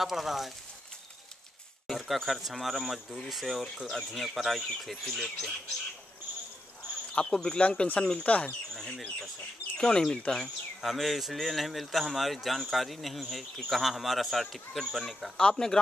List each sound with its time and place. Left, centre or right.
0.0 s speech: centre
1.9 s speech: centre
7.2 s speech: centre
7.6 s speech: left
9.8 s speech: centre
10.8 s speech: centre
15.3 s speech: centre